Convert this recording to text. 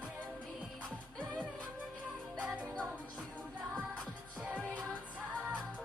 Candy. Baby, I'm the candy. Better know what you got. The cherry on top.